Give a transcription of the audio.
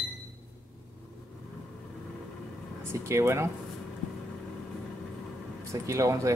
Así que bueno, pues aquí lo vamos a dejar.